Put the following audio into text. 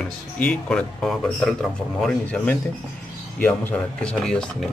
Y vamos a conectar el transformador inicialmente y vamos a ver qué salidas tenemos.